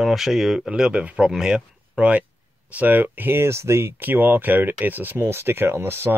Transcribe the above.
And I'll show you a little bit of a problem here. Right, so here's the QR code. It's a small sticker on the side.